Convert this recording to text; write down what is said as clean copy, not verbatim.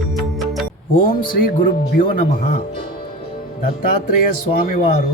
ఓం శ్రీ గురుభ్యో నమః. దత్తాత్రేయ స్వామివారు.